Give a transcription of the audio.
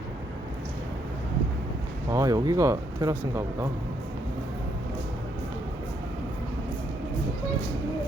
아, 여기가 테라스인가 보다.